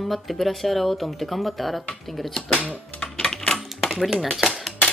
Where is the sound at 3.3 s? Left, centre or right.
Centre.